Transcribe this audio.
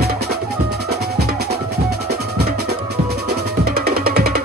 (no speech)